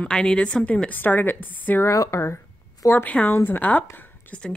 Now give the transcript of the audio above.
I needed something that started at 0 or 4 pounds and up, just in